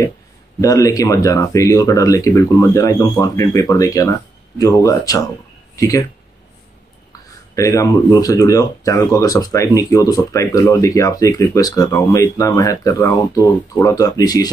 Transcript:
डर लेके मत जाना, फेलियर का डर लेके बिल्कुल मत जाना, एकदम कॉन्फिडेंट पेपर दे के आना, जो होगा अच्छा होगा, ठीक है। टेलीग्राम ग्रुप से जुड़ जाओ, चैनल को अगर सब्सक्राइब नहीं किया हो तो सब्सक्राइब कर लो। और देखिए आपसे एक रिक्वेस्ट कर रहा हूँ, मैं इतना मेहनत कर रहा हूँ तो थोड़ा तो अप्रिसिएशन।